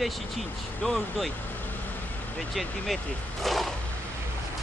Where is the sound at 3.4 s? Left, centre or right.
Centre.